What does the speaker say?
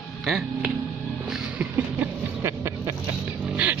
Hah?